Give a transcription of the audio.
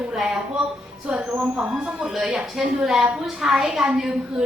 ดูแลพวกส่วนรวมของห้องสมุดเลย อย่างเช่นดูแลผู้ใช้การยืมคืน